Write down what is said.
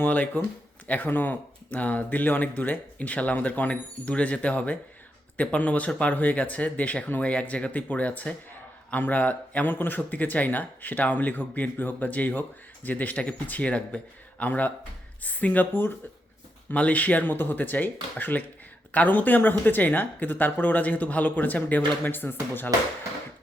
আলাইকুম। এখনও দিল্লি অনেক দূরে, ইনশাল্লাহ আমাদেরকে অনেক দূরে যেতে হবে। 53 বছর পার হয়ে গেছে, দেশ এখনও ওই এক জায়গাতেই পড়ে আছে। আমরা এমন কোনো শক্তিকে চাই না, সেটা আওয়ামী লীগ হোক, বিএনপি হোক বা যেই হোক, যে দেশটাকে পিছিয়ে রাখবে। আমরা সিঙ্গাপুর, মালয়েশিয়ার মতো হতে চাই। আসলে কারো মতোই আমরা হতে চাই না, কিন্তু তারপরে ওরা যেহেতু ভালো করেছে, আমি ডেভেলপমেন্ট সেন্সে বোঝালাম।